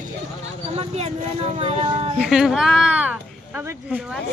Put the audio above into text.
તમારી બેનો મારા. હા, હવે.